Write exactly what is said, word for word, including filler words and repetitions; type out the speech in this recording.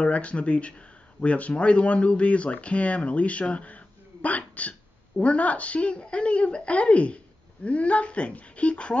Ex on the Beach. We have some Are You the One newbies like Cam and Alicia, but we're not seeing any of Eddie. Nothing. He crossed.